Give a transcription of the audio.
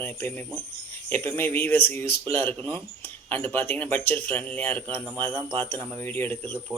எப்பயுமே வீவர்ஸ்க்கு யூஸ்ஃபுல்லாக இருக்கணும். அண்டு பார்த்தீங்கன்னா பட்ஜெட் ஃப்ரெண்ட்லியாக இருக்கும். அந்த மாதிரி தான் பார்த்து நம்ம வீடியோ எடுக்கிறது.